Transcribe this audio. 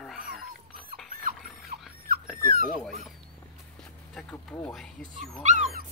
That good boy. That good boy. Yes, you are.